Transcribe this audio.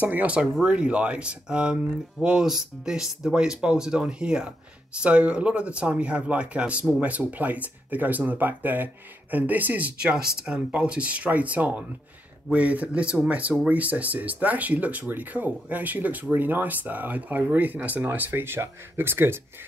Something else I really liked was this, the way it's bolted on here. So a lot of the time you have like a small metal plate that goes on the back there, and this is just bolted straight on with little metal recesses. That actually looks really cool. It actually looks really nice, that. I really think that's a nice feature. Looks good.